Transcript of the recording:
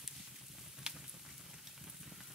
(no speech)